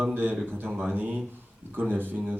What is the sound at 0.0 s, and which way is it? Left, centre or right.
A man's voice, right.